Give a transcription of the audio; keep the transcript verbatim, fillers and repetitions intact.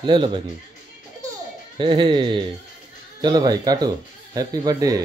ले लो बहनी। हे हे, चलो भाई काटो, हैप्पी बर्थडे।